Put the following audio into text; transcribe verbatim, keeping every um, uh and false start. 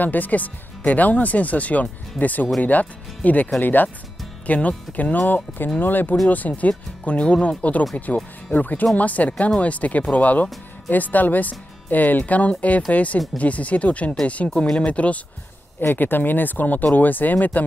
Es que te da una sensación de seguridad y de calidad que no, que no, que no la he podido sentir con ningún otro objetivo. El objetivo más cercano a este que he probado es tal vez el Canon E F S diecisiete ochenta y cinco milímetros, eh, que también es con motor U S M. También.